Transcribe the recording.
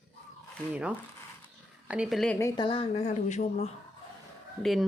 นี่เนาะ อันนี้เป็นเลขในตารางนะคะท่านผู้ชมเนาะ เด่น